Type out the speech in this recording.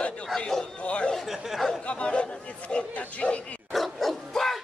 Eu tenho do Thor. O camarada desse que tá cheio de.